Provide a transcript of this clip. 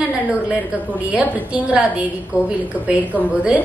நல்லூர்ல இருக்கக்கூடிய பிரத்யங்கரா தேவி கோவிலுக்கு போயிருக்கும் போது